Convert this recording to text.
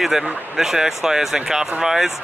The Mission X flight has been compromised.